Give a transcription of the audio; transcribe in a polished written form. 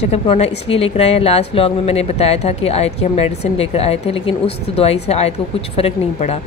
Checkup करवाना इसलिए लेकर आए हैं, लास्ट व्लॉग में मैंने बताया था कि आयत की हम मेडिसिन लेकर आए थे, लेकिन उस दवाई से आयत को कुछ फ़र्क नहीं पड़ा।